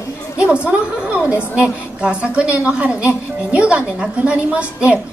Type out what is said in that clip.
でもその母をですねが昨年の春ね、乳がんで亡くなりまして。